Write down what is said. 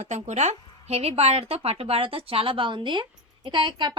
మొత్తం కూడా హెవీ బార్డర్తో, పట్టు బార్డర్తో చాలా బాగుంది. ఇక ఇక్కడ.